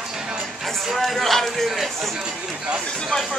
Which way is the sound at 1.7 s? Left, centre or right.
Centre.